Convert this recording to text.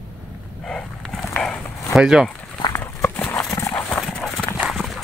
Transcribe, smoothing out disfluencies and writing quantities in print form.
Пойдем.